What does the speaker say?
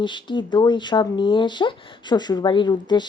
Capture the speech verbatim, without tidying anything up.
মিষ্টি দই সব নিয়ে এসে শ্বশুরবাড়ির উদ্দেশ্যে।